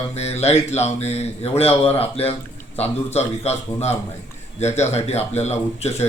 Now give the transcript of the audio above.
Light लावणे एवढ्यावर आपल्या चांदूरचा विकास होणार नाही. ज्याच्यासाठी आपल्याला उच्च.